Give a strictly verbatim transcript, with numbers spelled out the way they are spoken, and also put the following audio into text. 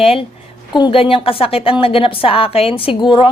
Kung ganyang kasakit ang naganap sa akin, siguro.